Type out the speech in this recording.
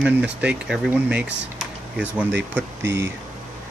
Common mistake everyone makes is when they put the